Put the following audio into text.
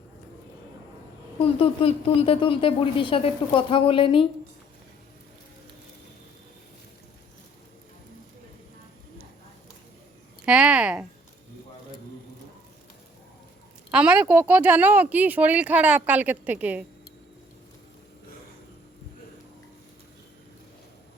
ফুল তুলতে তুলতে বুড়িদির সাথে একটু কথা বলে নিই। হ্যাঁ, আমাদের কোকো জানো কি শরীর খারাপ কালকের থেকে।